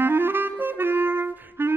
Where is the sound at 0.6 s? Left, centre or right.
Right.